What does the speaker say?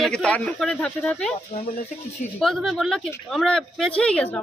একটু একটু করে ধাপে ধাপে প্রথমে বললো কি, আমরা পেছিয়েই গেছিলাম।